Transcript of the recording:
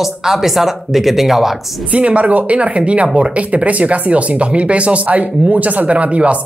a pesar de que tenga bugs. Sin embargo, en Argentina, por este precio, casi 200.000 pesos, hay muchas alternativas.